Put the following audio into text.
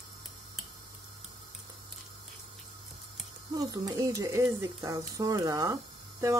Muzumu iyice ezdikten sonra devam.